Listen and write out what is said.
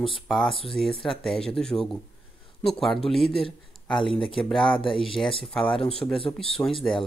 Os passos e estratégia do jogo. No quarto do líder, a Linn da Quebrada e Jessi falaram sobre as opções dela.